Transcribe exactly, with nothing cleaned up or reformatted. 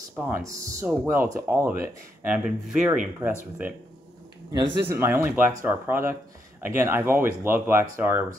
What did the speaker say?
Responds so well to all of it, and I've been very impressed with it. You know, this isn't my only Blackstar product. Again, I've always loved Blackstar ever